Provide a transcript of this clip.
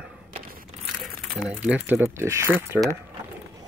And I lifted up the shifter.